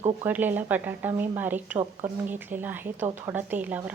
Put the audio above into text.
उकडलेला बटाटा मी बारीक चॉप करून घेतलेला आहे, तो थोडा तेलावर.